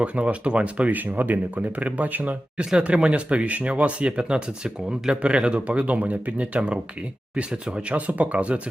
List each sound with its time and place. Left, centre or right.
0.0 s speech: right